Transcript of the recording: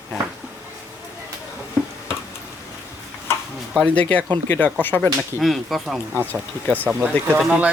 হ্যাঁ, পানি দেখে এখন কি এটা কষাবেন নাকি? কষাবো। আচ্ছা ঠিক আছে, আমরা দেখতে থাকি।